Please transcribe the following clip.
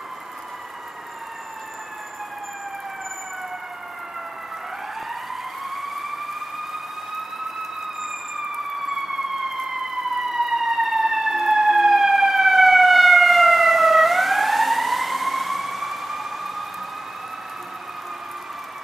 (no speech)